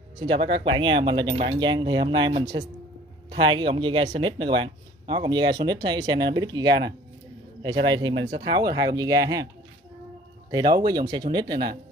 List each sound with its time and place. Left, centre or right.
0.2 s speech: right
10.5 s speech: centre